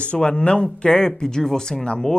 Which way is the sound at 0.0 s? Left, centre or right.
Left.